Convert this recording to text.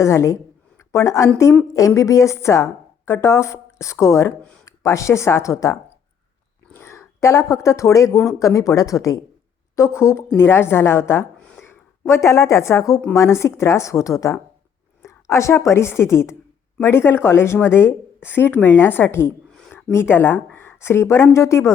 झाले, पण अंतिम MBBSचा cut off score 507 होता. त्याला फक्त थोडे गुण कमी पडत होते. तो खूप निराश झाला होता व त्याला त्याचा खूप मानसिक त्रास होत होता. अशा परिस्थितीत मेडिकल कॉलेजमध्ये सीट मिळण्यासाठी मी त्याला श्री परमज्योती.